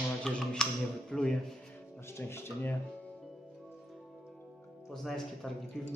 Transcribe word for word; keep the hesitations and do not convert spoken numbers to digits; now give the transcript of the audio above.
Mam nadzieję, że mi się nie wypluje. Na szczęście nie. Poznańskie Targi Piwne.